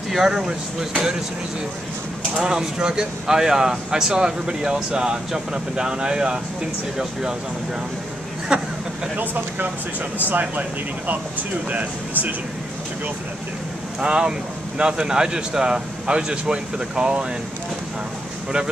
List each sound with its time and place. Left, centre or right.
0.1 s speech: centre
2.4 s speech: centre
8.5 s speech: right
9.1 s speech: right
10.4 s speech: right
11.7 s speech: right
14.0 s speech: right